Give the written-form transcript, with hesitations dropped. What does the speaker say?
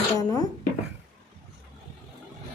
ఉంటాను.